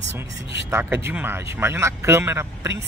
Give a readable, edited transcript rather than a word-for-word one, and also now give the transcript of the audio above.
Samsung se destaca demais, mas na câmera